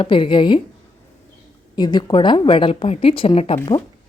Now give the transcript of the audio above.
పెరిగాయి. ఇది కూడా వెడల్పాటి చిన్న టబ్బు.